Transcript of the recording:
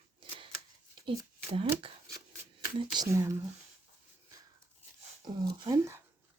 І так, почнемо. Овен.